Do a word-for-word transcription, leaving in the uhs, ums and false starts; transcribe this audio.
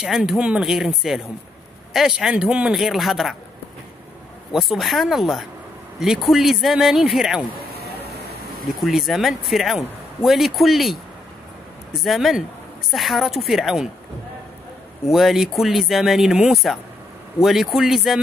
عندهم من غير نسالهم؟ اش عندهم من غير الهضرة؟ وسبحان الله، لكل زمن فرعون، لكل زمن فرعون، ولكل زمن سحرة فرعون، ولكل زمن موسى، ولكل زمن.